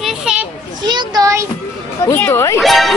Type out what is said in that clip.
Ser os dois. Os dois?